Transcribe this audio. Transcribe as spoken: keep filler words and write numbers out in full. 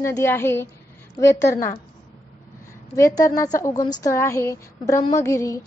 नदी आहे वैतरणा. वैतरणाचा उगमस्थळ आहे ब्रह्मगिरी.